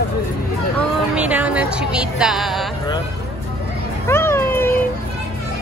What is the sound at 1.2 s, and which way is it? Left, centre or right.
A woman's voice, centre.